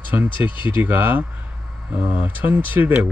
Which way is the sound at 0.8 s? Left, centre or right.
Right.